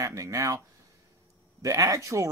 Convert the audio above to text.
Happening. Now, the actual